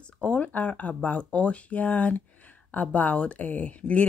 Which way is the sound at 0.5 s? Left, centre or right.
Left.